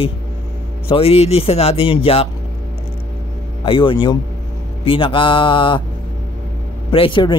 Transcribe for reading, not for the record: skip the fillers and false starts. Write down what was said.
So, i-release na natin yung jack. Ayun, yung pinaka pressure ng